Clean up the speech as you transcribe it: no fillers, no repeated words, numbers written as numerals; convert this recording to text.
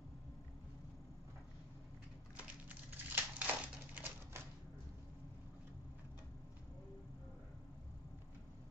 Cereal. Toilet Rex.